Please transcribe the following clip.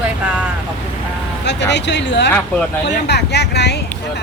ด้วยค่ะ ขอบคุณค่ะ ก็จะได้ช่วยเหลือ อ่ะเปิดหน่อยเนี่ย คนลำบากยากไร้นะคะ